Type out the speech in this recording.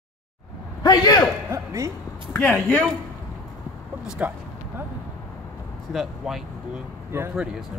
Hey, you! Me? Yeah, you! Look at the sky. Huh? See that white and blue? Yeah. Real pretty, isn't it?